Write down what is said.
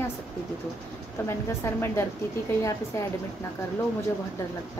आ सकती थी तू? तो मैंने कहा सर मैं डरती थी कहीं आप इसे एडमिट ना कर लो, मुझे बहुत डर लगता।